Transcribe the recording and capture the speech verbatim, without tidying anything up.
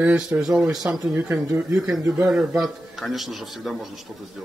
Is there's always something you can do you can do better, but Конечно же, всегда можно что-то сделать.